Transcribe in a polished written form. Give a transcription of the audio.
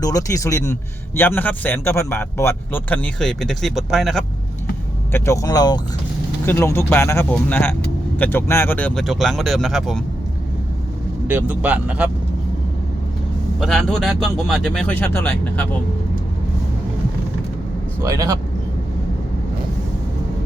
ดูรถที่สุรินทร์ย้ำนะครับ109,000 บาท ประวัติรถคันนี้เคยเป็นแท็กซี่ปลดป้ายนะครับ กระจกของเรา ขึ้นลงทุกบานนะครับผมนะฮะกระจกหน้าก็เดิมกระจกหลังก็เดิมนะครับผม เดิมทุกบานนะครับ ประธานโทษนะกล้องผมอาจจะไม่ค่อยชัดเท่าไหร่นะครับผม สวยนะครับ